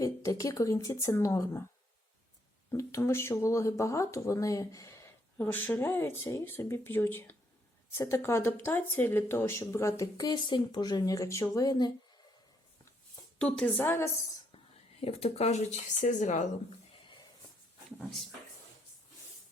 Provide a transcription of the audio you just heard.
Такі корінці — це норма. Ну, тому що вологи багато, вони розширяються і собі п'ють. Це така адаптація для того, щоб брати кисень, поживні речовини. Тут і зараз, як то кажуть, все зразу. Ось.